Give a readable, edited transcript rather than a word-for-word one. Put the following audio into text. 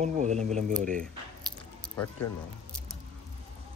बहुत लंबे लंबे हो रहे। फटके ना।